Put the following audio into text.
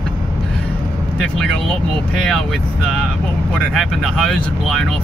Definitely got a lot more power with what had happened. The hose had blown off.